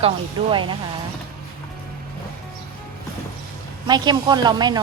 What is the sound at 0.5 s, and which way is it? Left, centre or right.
Speech, centre.